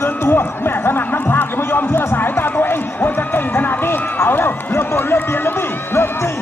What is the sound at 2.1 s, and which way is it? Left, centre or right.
Run, left.